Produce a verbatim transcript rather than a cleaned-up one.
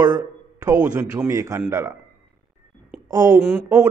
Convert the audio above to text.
thousand Jamaican dollar. Oh, how